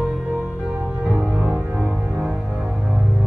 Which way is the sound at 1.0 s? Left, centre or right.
Centre.